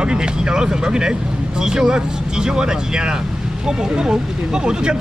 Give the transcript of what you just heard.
要紧，钱头老算，不要紧来，钱少我，钱少我代志尔啦。我无做欠。